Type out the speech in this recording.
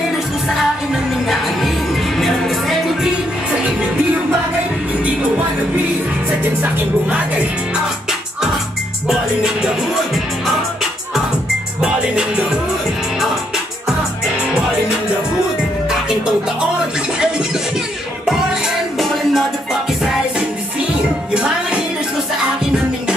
Haters ko sa akin ang inaaning. Meron kasi anything sa inyo di yung bagay. Hindi ko wanna be, sadyang sa akin bumagay. Ah, ah, ballin' in the hood. Ah, ah, ballin' in the hood. Ah, ah, ballin' in the hood. Akin tong taon. Hey. Ballin' and ballin', motherfuckers, that is in the scene. Yung mga haters ko sa akin ang.